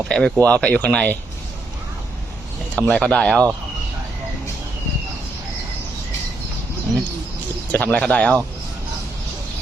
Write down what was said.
แพะไม่กลัวแพะอยู่ข้างใน ทำอะไรเขาได้เอา จะทำอะไรเขาได้เอา